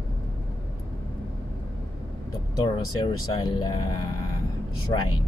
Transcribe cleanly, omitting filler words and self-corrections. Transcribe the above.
Dr. Jose Rizal Shrine.